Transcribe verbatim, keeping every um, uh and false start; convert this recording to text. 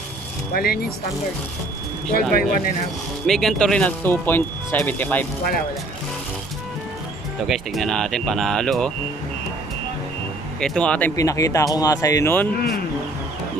Bali yan yung standard. twelve by one and a half. May ganito rin na two point seven five. Wala, wala. Ito guys, tignan natin. Panalo oh. Ito nga ata yung pinakita ko nga sa'yo noon. Hmm.